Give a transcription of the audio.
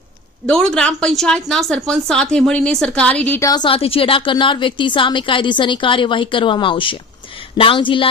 ડોળ ગ્રામ પંચાયતના સરપંચ સાથે મળીને સરકારી ડેટા સાથે ચેડા કરનાર વ્યક્તિ સામે કાયદેસરની કાર્યવાહી કરવામાં આવશે. ડાંગ જિલ્લા.